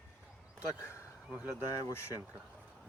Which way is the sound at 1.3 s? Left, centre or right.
Centre.